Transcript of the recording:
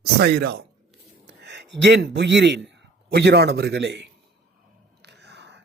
சைரா. என் உயிரின் உயிரானவர்களே.